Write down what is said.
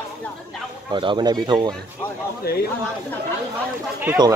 Rồi đội bên đây bị thua rồi. Cuối cùng.